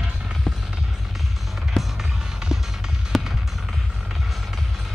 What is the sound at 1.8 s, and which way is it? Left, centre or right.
Music, centre.